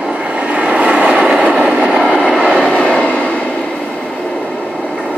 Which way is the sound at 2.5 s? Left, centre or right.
Left.